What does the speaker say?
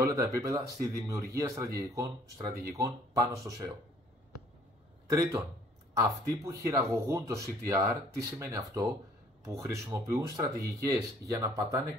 Όλα τα επίπεδα στη δημιουργία στρατηγικών πάνω στο SEO. Τρίτον, αυτοί που χειραγωγούν το CTR, τι σημαίνει αυτό; Που χρησιμοποιούν στρατηγικές για να πατάνε.